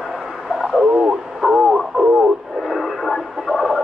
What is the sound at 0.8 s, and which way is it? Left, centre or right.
Radio, right.